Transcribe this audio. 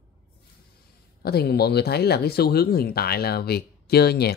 Đó thì mọi người thấy là cái xu hướng hiện tại là việc chơi nhạc.